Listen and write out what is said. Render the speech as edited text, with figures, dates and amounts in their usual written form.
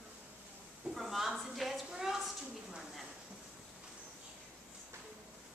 From moms and dads. Where else do we learn that?